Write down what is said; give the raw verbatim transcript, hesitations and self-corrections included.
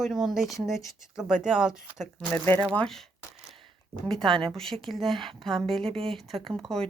Koydum. Onun da içinde çıt çıtlı body, alt üst takım ve bere var. Bir tane bu şekilde pembeli bir takım koydum.